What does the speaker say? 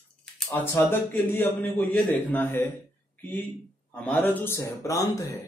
आच्छादक के लिए अपने को ये देखना है कि हमारा जो सहप्रांत है,